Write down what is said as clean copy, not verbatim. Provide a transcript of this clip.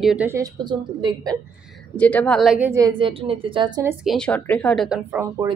ভিডিওটা শেষ পর্যন্ত দেখবেন, যেটা ভাল লাগে, যে যেটা নিতে চাচ্ছেন স্ক্রিনশট রেখে অর্ডার কনফার্ম করে।